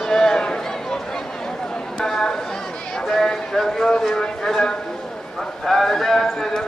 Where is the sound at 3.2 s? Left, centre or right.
Centre.